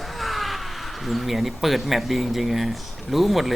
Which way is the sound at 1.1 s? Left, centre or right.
Centre.